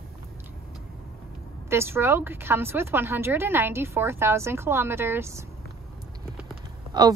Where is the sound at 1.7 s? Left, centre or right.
Centre.